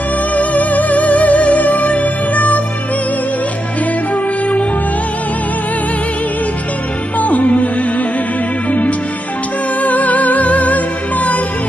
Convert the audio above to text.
Love me every waking moment. Turn my